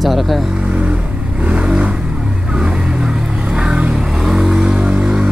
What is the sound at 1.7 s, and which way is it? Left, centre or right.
Vehicle, right.